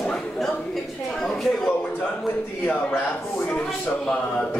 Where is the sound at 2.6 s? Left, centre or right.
Left.